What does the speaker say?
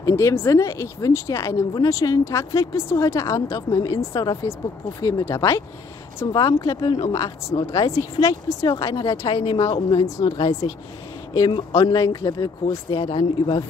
In dem Sinne, ich wünsche dir einen wunderschönen Tag. Vielleicht bist du heute Abend auf meinem Insta- oder Facebook-Profil mit dabei zum Warmklöppeln um 18:30 Uhr. Vielleicht bist du ja auch einer der Teilnehmer um 19:30 Uhr im Online-Klöppelkurs, der dann über